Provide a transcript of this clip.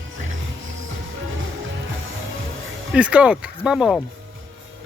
I skok z mamą.